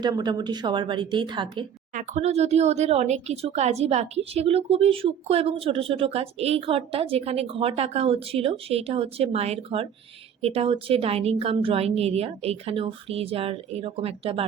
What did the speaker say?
এটা মোটামুটি সবার বাড়িতেই থাকে। এখনও যদিও ওদের অনেক কিছু কাজই বাকি, সেগুলো খুবই সূক্ষ্ম এবং ছোট ছোট কাজ। এই ঘরটা যেখানে ঘট আঁকা হচ্ছিল সেইটা হচ্ছে মায়ের ঘর। এটা হচ্ছে ডাইনিং কাম ড্রয়িং এরিয়া। এইখানেও ফ্রিজ আর এরকম একটা।